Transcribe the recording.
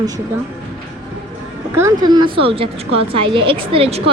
Şuradan. Bakalım tadı nasıl olacak çikolatayla. Ekstra çikolata.